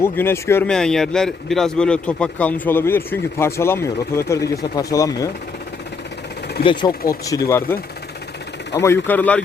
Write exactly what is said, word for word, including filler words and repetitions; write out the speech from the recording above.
Bu güneş görmeyen yerler biraz böyle topak kalmış olabilir. Çünkü parçalanmıyor. Rotavatör de girse parçalanmıyor. Bir de çok ot çili vardı. Ama yukarılar.